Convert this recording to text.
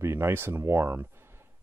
Be nice and warm.